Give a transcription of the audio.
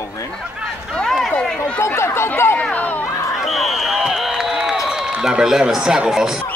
Go, go, go, go, go, go! Number 11, tackle.